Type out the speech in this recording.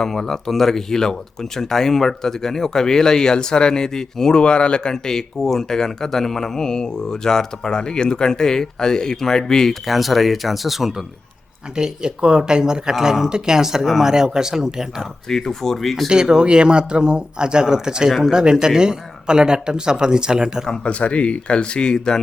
వల్ల తొందరగా హీల్ అవ్వదు, కొంచెం టైం పడుతుంది. కానీ ఒకవేళ ఈ అల్సర్ అనేది 3 వారాల కంటే ఎక్కువ ఉంటే కనుక దాన్ని మనము జాగ్రత్త పడాలి. ఎందుకంటే అది it might be cancer అయ్యే ఛాన్సెస్ ఉంటుంది. అంటే ఎక్కువ టైం వరకు అట్లాగే ఉంటే క్యాన్సర్గా మారే అవకాశాలు ఉంటాయి అంటారు. 3 to 4 weeks. అంటే రోగి ఏమాత్రము అజాగ్రత్త చేయకుండా వెంటనే పళ్ళ డాక్టర్ని సంప్రదించాలంటారు. కంపల్సరీ కలిసి దాన్ని.